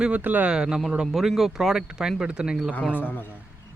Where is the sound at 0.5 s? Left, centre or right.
Centre.